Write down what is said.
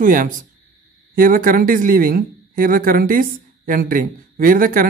2 amps. Here the current is leaving, here the current is entering. Where the current